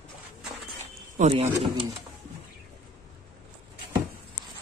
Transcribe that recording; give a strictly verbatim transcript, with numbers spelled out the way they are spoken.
और यहाँ पे भी।